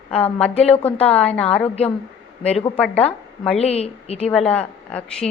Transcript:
మధ్యలో కొంత ఆయన ఆరోగ్యం మెరుగుపడ్డా మళ్ళీ ఇటీవల.